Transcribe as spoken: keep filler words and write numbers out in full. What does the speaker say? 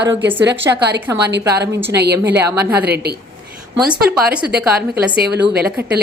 ఆరోగ్య సురక్ష కార్యక్రమాన్ని ప్రారంభించిన ఎమ్మెల్యే అమర్నాథ్ రెడ్డి. మున్సిపల్ పారిశుద్ధ్య కార్మికుల సేవలు వెలకట్టలే.